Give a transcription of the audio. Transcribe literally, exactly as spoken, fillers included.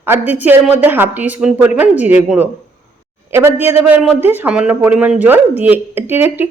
আর দিচ্ছি এর মধ্যে হাফ টি স্পুন পরিমাণ জিরে গুঁড়ো। এবার দিয়ে দেবো এর মধ্যে সামান্য পরিমাণ জল। দিয়ে এটির একটি